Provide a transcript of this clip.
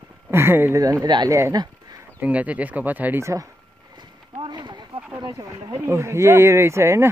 यसले झन् हाल्यो होइन, ढुङ्गा चाहिँ त्यसको पछाडि छ। यही रहेछ होइन।